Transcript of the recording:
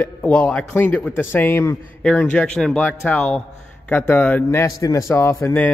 Well, I cleaned it with the same air injection and black towel, got the nastiness off, and then